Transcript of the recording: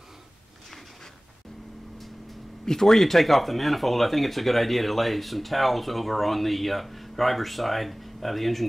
Before you take off the manifold, I think it's a good idea to lay some towels over on the driver's side of the engine.